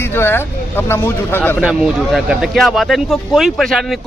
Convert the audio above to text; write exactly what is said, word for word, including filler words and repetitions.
जो है अपना मुंह जूठा करते हैं। अपना मुंह जूठा करते हैं। क्या बात है, इनको कोई परेशानी नहीं।